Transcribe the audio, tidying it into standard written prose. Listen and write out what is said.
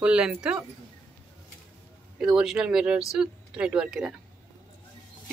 Full length. ಇದು original mirrors, thread work ಇದೆ.